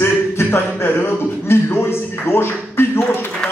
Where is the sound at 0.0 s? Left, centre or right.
Left.